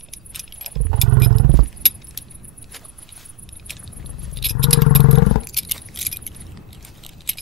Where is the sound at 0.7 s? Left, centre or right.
Right.